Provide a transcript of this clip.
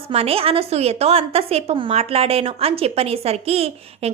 అనసూయతో అంతసేపు మాట్లాడాను అని చెప్పనేసరికి.